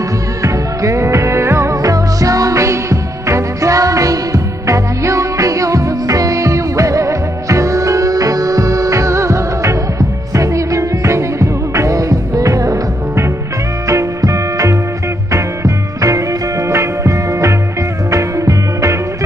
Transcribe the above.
Girl, so show me and tell me that you feel the same way too. Say you do, say you do, baby.